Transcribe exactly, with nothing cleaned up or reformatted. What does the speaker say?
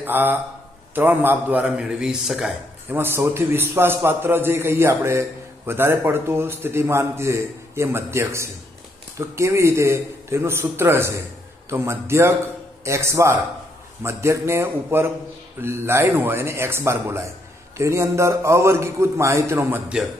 આ ત્રણ માપ દ્વારા મેળવી શકાય. એમાં સૌથી વિશ્વાસપાત્ર જે કહીએ આપણે, વધારે પડતું સ્થિતિમાન છે એ મધ્યક છે. તો કેવી રીતે? તો એનું સૂત્ર છે, તો મધ્યક એક્સ બાર, મધ્યકને ઉપર લાઈન હોય એને એક્સ બાર બોલાય. તો એની અંદર અવર્ગીકૃત માહિતીનો મધ્યક.